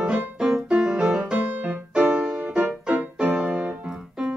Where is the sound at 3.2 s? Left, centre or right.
Centre.